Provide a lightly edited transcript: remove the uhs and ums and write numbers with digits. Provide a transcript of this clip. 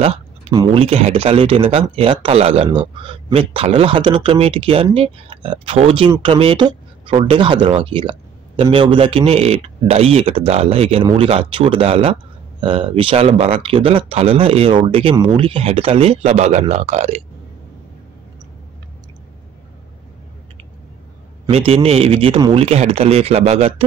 මූලික හැඩතලයට එනකන් එයා තලා ගන්නවා. මේ තලලා හදන ක්‍රමයට කියන්නේ ෆෝජින් ක්‍රමයට රොඩ් එක හදනවා කියලා. දැන් මේ ඔබ දකින්නේ ඒ ඩයි එකට දාලා, ඒ කියන්නේ මූලික අච්චුවට දාලා විශාල බරක් යොදලා තලලා ඒ රොඩ් එකේ මූලික හැඩතලය ලබා ගන්න ආකාරය. මේ තියෙන්නේ මේ විදිහට මූලික හැඩතලයට ලබාගත්ත.